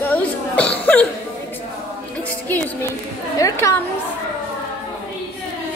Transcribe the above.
Goes. Excuse me. Here it comes.